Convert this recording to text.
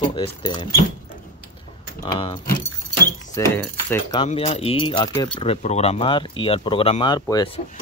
Se cambia y hay que reprogramar, y al programar pues.